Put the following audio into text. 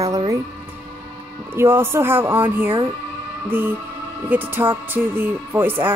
Gallery. You also have on here you get to talk to the voice